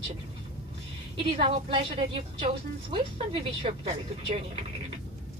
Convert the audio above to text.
It is our pleasure that you've chosen Swiss, and we wish you a very good journey.